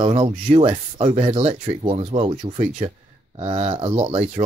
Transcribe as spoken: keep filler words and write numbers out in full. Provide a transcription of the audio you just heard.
An old Jouef overhead electric one as well, which will feature uh, a lot later